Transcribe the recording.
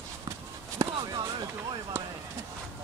Alkaa löytyä oivalee.